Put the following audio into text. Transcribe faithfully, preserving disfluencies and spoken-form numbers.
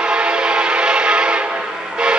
(no speech)